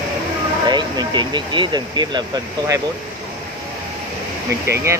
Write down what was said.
Đấy, mình chỉnh vị trí đường kim là phần 024. Mình chỉnh.